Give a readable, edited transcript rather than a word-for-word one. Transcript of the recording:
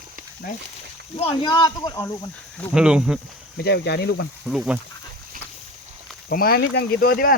ไหนว้าวยาทุกคนอ๋อลูกมัน ลุง ไม่ใช่จ่านี่ลูกมัน ลูกมัน ประมาณนี้ยังกี่ตัวที่บ้าน